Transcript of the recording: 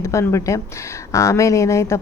ಬಂದುಬಿಟ್ಟೆ. ಆಮೇಲೆ ಏನಾಯ್ತಪ್ಪ.